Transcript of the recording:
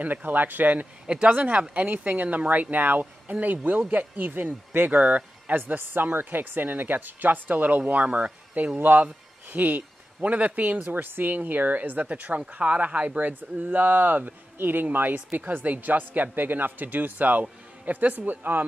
In the collection. It doesn't have anything in them right now, and they will get even bigger as the summer kicks in and it gets just a little warmer. They love heat. One of the themes we're seeing here is that the truncata hybrids love eating mice because they just get big enough to do so. If this